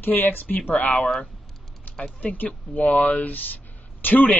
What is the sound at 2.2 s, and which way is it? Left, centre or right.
A man's voice, left.